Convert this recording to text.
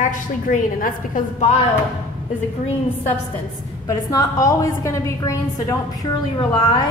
Actually green, and that's because bile is a green substance, but it's not always going to be green, so don't purely rely.